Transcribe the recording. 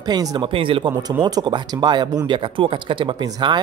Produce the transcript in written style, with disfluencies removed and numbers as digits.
Mapenzi na mapenzi yalikuwa motomoto. Kwa bahati mbaya, bundi akatua katikati ya mapenzi haya.